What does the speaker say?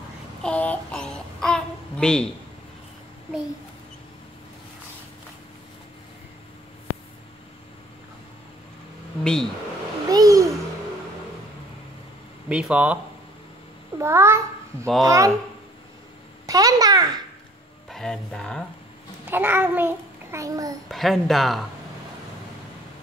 A A N. B. B. B. B. B for ball. Ball. And panda. Panda. Panda មានកន្លែងមើល Panda.